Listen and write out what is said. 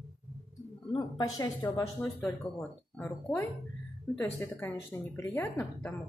Ну, по счастью, обошлось только вот рукой. Ну, то есть это, конечно, неприятно, потому